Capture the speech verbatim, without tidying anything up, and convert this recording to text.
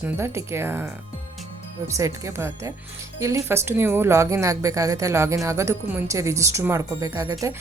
TK ವೆಬ್ಸೈಟ್ಗೆ ಬರುತ್ತೆ. ಇಲ್ಲಿ ಫಸ್ಟು ನೀವು ಲಾಗಿನ್ ಆಗಬೇಕಾಗತ್ತೆ. ಲಾಗಿನ್ ಆಗೋದಕ್ಕೂ ಮುಂಚೆ ರಿಜಿಸ್ಟ್ರ್ ಮಾಡ್ಕೋಬೇಕಾಗತ್ತೆ.